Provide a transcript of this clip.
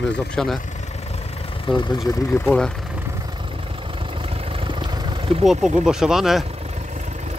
Jest obsiane. Teraz będzie drugie pole. Tu było pogłęboszowane.